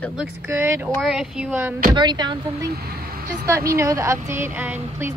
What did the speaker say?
It looks good, or if you have already found something, just let me know the update, and please.